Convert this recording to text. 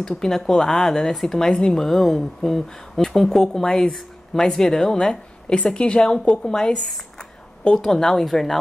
Pina colada, né? Sinto mais limão, com um coco mais verão, né? Esse aqui já é um coco mais outonal, invernal.